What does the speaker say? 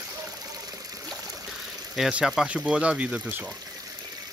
Essa é a parte boa da vida, pessoal.